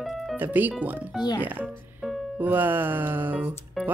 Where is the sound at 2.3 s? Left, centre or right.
Right.